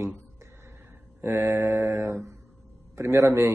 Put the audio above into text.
Primeiramente,